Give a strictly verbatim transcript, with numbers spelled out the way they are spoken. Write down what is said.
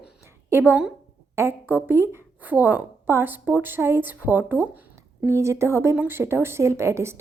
এবং এক copy passport size photo নিয়ে যেতে হবে এবং সেটাও সেলফ অ্যাটেস্টেড।